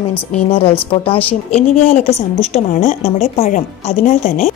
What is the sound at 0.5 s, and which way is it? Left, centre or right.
A woman's voice, left.